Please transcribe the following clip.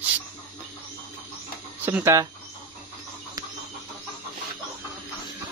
Sum ka.